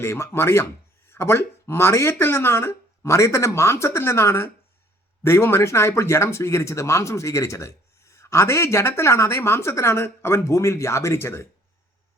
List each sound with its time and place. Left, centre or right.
0.0 s speech: left